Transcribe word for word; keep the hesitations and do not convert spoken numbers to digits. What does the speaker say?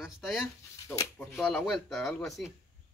Hasta allá, por toda la vuelta, algo así.